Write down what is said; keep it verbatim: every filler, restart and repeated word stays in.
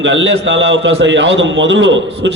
ಅಲ್ಲೇ ಸ್ಥಳಾವಕಾಶ ಯಾವುದು ಮೊದಲು ಸೂಚನೆ.